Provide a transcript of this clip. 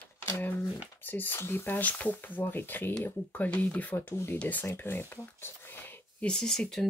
C'est des pages pour pouvoir écrire ou coller des photos, des dessins, peu importe. Ici, c'est une